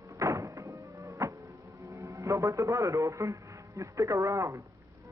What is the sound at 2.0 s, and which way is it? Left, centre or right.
A man's voice, right.